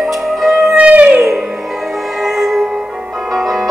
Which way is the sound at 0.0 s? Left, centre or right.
Centre.